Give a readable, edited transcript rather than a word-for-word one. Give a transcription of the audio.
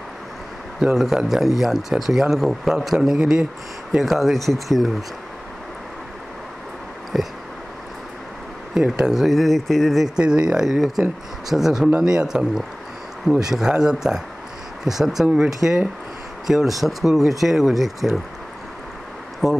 जो लड़का ज्ञान चाहे तो ज्ञान को प्राप्त करने के लिए एकाग्रचित्त की जरूरत है। एक टक से इधर देखते इधर देखते इधर देखते सत्संग सुनना नहीं आता उनको। उनको सिखाया जाता है कि सत्संग में बैठ के केवल सतगुरु के चेहरे को देखते रहो और।